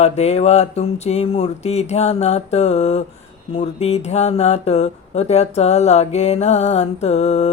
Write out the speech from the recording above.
देवा तुमची मूर्ती ध्यानात, मूर्ती ध्यानात त्याचा लागेना अंत.